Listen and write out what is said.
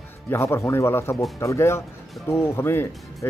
यहाँ पर होने वाला था वो टल गया। तो हमें